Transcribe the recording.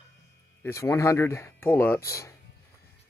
It's 100 pull-ups.